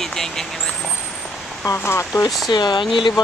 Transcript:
Деньги они возьмут. Ага, то есть они либо